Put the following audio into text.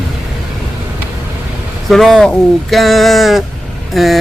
ဆိုတော့ဟိုကံအဲ။